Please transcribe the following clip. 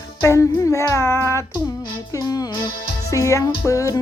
เป็นเวลาทุ่มครึ่งเสียงปืน